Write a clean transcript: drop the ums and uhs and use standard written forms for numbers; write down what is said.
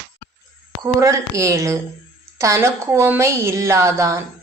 குறள் 7. தனக்குவமை இல்லாதான்.